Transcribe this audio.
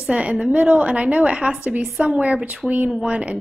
In the middle, and I know it has to be somewhere between 1 and